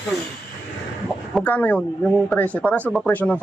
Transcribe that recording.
Magkano yun? Yung 13? Parehas ba presyo ng